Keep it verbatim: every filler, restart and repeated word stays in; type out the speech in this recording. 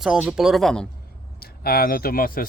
Całą wypolerowaną. A, no to ma sens.